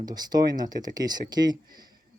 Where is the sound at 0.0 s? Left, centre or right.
Centre.